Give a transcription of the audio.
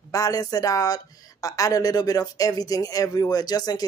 Balance it out. Add a little bit of everything everywhere, just in case.